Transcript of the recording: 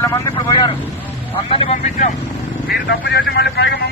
మంది ఇప్పుడు పోయారు, అందరినీ పంపించాం. మీరు తప్పు చేసి మళ్ళీ పైగా.